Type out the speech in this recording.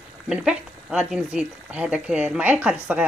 من بعد غادي نزيد هذاك المعلقة الصغيرة.